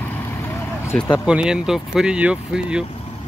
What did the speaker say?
Se está poniendo frío, frío.